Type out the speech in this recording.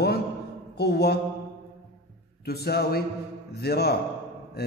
هون قوة تساوي ذراع.